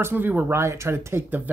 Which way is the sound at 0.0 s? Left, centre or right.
Right.